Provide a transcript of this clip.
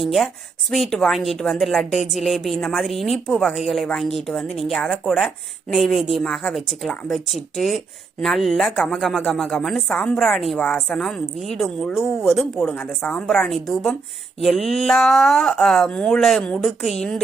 நீங்கள் ஸ்வீட் வாங்கிட்டு வந்து லட்டு, ஜிலேபி இந்த மாதிரி இனிப்பு வகைகளை வாங்கிட்டு வந்து நீங்கள் அதை கூட நெய்வேத்தியமாக வச்சுக்கலாம். வச்சுட்டு நல்லா கம கம கம கமன்னு சாம்பிராணி வாசனம் வீடு முழுவதும் போடுங்க. அந்த சாம்பிராணி தூபம் எல்லா மூளை முடுக்கு இண்டு.